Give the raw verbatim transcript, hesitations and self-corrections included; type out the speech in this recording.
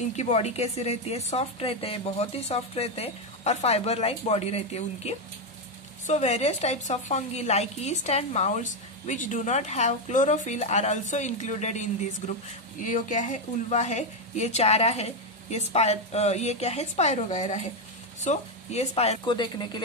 इनकी बॉडी कैसी रहती है? सॉफ्ट रहते हैं, बहुत ही सॉफ्ट रहते हैं और fibre like body रहती है उनकी। So various types of fungi like yeast and moulds which do not have chlorophyll are also included in this group. ये क्या है? उल्वा है, ये चारा है, ये स्पायर, ये क्या है? स्पायरोगायरा है। सो, ये स्पायर को देखने के लिए।